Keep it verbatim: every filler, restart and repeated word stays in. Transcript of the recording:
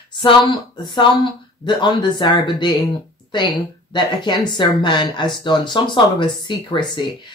Some, some the undesirable thing, thing that a Cancer man has done, some sort of a secrecy.